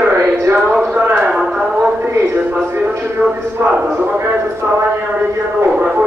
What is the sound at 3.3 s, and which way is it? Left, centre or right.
Speech, right.